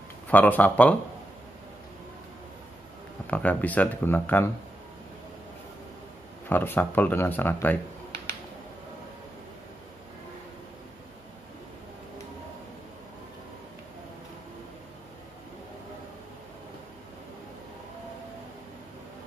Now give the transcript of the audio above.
Faro Shuffle, apakah bisa digunakan Faro Shuffle dengan sangat baik?